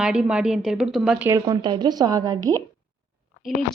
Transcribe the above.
ಮಾಡಿ ಮಾಡಿ ಅಂತೇಳ್ಬಿಟ್ಟು ತುಂಬ ಕೇಳ್ಕೊತಾ ಇದ್ರು. ಸೊ ಹಾಗಾಗಿ ಇಲ್ಲಿ.